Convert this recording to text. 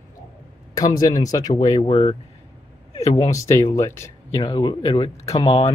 Comes in such a way where it won't stay lit. You know, it would come on.